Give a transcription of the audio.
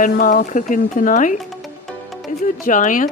Grandma cooking tonight is a giant